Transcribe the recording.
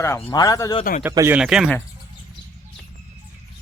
માળા તો જો તમે ચકલીઓને કેમ હે.